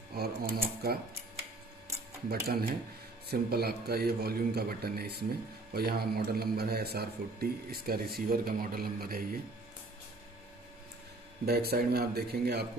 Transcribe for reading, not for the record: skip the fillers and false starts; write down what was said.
और on off का button है। सिंपल आपका ये वॉल्यूम का बटन है इसमें। और यहाँ मॉडल नंबर है SR40, इसका रिसीवर का मॉडल नंबर है ये। बैक साइड में आप देखेंगे आपको।